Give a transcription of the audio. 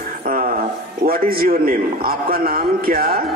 What is your name? आपका नाम क्या?